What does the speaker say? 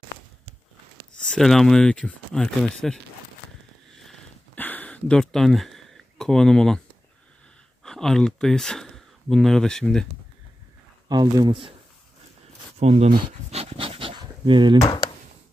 Selamünaleyküm arkadaşlar. 4 tane kovanım olan arılıktayız. Bunlara da şimdi aldığımız fondanı verelim.